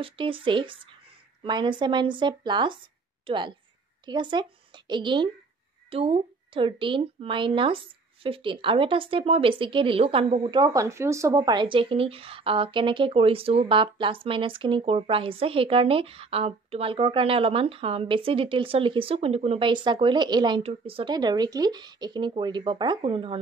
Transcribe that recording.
56 মাইনাছে মাইনাছে plus 12, ঠিক আছে। Again 213 minus 15। আৰু এটা ষ্টেপ মই বেছিকৈ দিলোঁ, কাৰণ বহুতৰ কনফিউজ হ'ব পাৰে যে এইখিনি কেনেকৈ কৰিছোঁ বা প্লাছ মাইনাছখিনি ক'ৰ পৰা আহিছে। সেইকাৰণে তোমালোকৰ কাৰণে অলপমান বেছি ডিটেইলছত লিখিছোঁ, কিন্তু কোনোবাই ইচ্ছা কৰিলে এই লাইনটোৰ পিছতে ডাইৰেক্টলি এইখিনি কৰি দিব পাৰা, কোনো ধৰণৰ।